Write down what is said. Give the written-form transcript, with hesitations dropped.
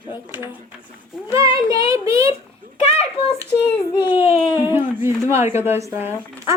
Bekle. Böyle bir karpuz çizdim. Bildim arkadaşlar.